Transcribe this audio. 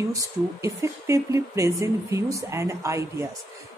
Used to effectively present views and ideas.